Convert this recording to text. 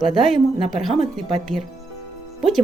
Викладаємо на пергаментний папір. Потім